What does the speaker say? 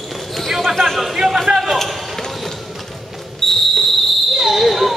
Sigo pasando, sigo pasando.